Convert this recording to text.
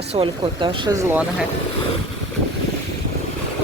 Сольку та шезлонги.